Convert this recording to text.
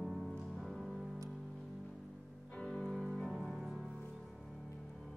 (no speech)